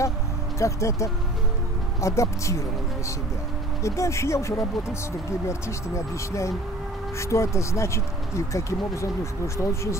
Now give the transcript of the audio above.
Как-то это адаптировал для себя. И дальше я уже работал с другими артистами, объясняя им, что это значит и каким образом нужно, потому что он очень